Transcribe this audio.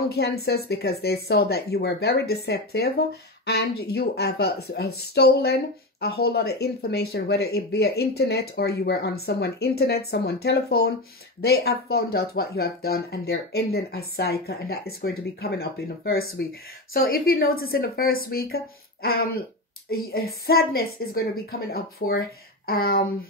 Cancers, because they saw that you were very deceptive and you have stolen a whole lot of information, whether it be internet or you were on someone's internet, someone's telephone. They have found out what you have done and they're ending a cycle, and that is going to be coming up in the first week. So if you notice in the first week, sadness is going to be coming up for